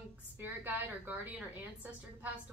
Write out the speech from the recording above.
Spirit guide or guardian or ancestor who passed